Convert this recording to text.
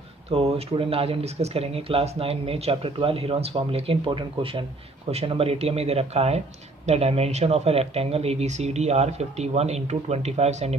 तो स्टूडेंट आज हम डिस्कस करेंगे क्लास 9 में चैप्टर 12 हिरोन्स फॉर्मूले के important question. Question number 80 में दे रखा है, the dimension of a rectangle ABCD are 51 into 25 centimetre।